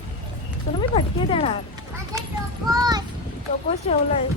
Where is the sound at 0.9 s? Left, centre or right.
Centre.